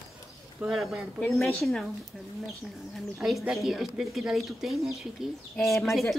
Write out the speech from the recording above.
Era banhado por Ele não mexe não. Ele não mexe não. Aí esse daqui dali tu tem, né? Esse aqui. É, mas.